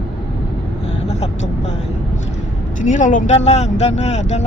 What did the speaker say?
แล้วขับตรงไป ทีนี้เราลงด้านล่างด้านหน้าด้าน